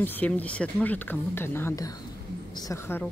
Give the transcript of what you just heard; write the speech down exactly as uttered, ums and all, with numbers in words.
семьдесят. Может, кому-то надо сахарок.